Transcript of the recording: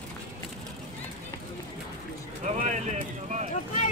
Давай, Олег, давай.